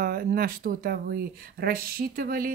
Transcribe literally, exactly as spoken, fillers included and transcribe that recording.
На что-то вы рассчитывали.